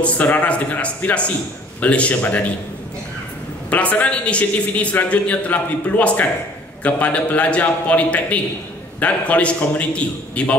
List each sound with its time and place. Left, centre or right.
0.0 s speech: centre
3.7 s speech: centre